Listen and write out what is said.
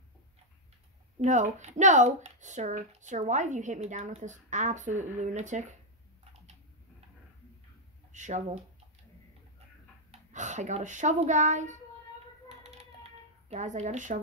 No, no, sir. Sir, why have you hit me down with this absolute lunatic? Shovel. I got a shovel, guys. Guys, I got a shovel.